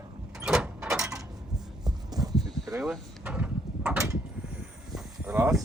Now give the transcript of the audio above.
Відкрили. Раз.